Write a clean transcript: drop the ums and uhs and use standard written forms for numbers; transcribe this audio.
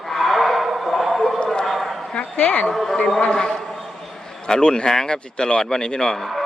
หักแท้นี่เป็นว่าหัก เอารุ่นหางครับสิตลอดวันนี้พี่น้อง